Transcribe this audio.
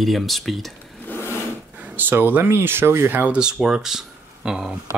Medium speed. So let me show you how this works by